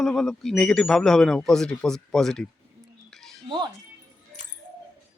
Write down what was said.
বলো বলো, কি নেগেটিভ ভাবলে হবে না, পজিটিভ পজিটিভ। মন।